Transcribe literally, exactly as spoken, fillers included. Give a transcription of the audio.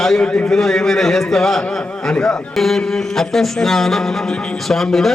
Tiffin ఏమైనా చేస్తావా అని. అత స్నానం స్వామి మీద.